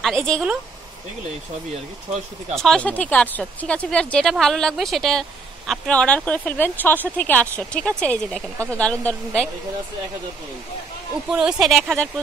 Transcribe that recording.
আর এই যেগুলো এগুলো এই সবই আর কি 600 থেকে 800। 600 থেকে 800, ঠিক আছে ভিউয়ার্স, যেটা ভালো লাগবে সেটা আপনারা অর্ডার করে ফেলবেন, 600 থেকে 800, ঠিক আছে। এই যে দেখেন কত দারুণ দারুণ ব্যাগ। এখানে আছে 1000 পর্যন্ত। উপরে ওই সাইড 1000।